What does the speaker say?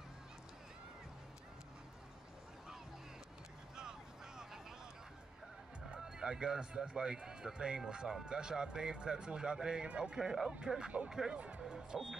I guess that's like the theme or something. That's y'all theme, tattoos, y'all theme. Okay.